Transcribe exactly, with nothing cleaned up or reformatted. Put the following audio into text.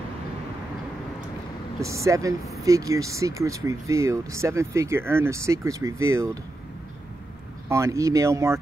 The seven-figure secrets revealed, seven-figure earner secrets revealed on email marketing.